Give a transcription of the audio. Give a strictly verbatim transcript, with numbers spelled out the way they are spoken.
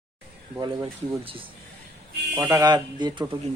বল এবার কি বলছিস? ক টাকা দিয়ে টোটো কিন?